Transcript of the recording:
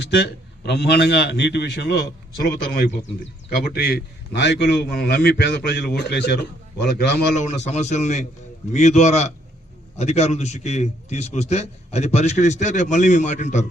వస్తే బ్రహ్మాండంగా నీటి విషయంలో సులభతరం అయిపోతుంది. కాబట్టి నాయకులు మనం నమ్మి పేద ప్రజలు ఓట్లేశారు. వాళ్ళ గ్రామాల్లో ఉన్న సమస్యల్ని మీ ద్వారా అధికారుల దృష్టికి తీసుకొస్తే అది పరిష్కరిస్తే రేపు మళ్ళీ మీ మాట వింటారు.